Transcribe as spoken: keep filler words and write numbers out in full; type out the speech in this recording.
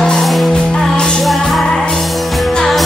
I try.